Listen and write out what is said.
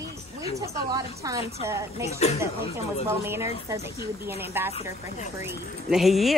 We took a lot of time to make sure that Lincoln was well-mannered so that he would be an ambassador for his breed. He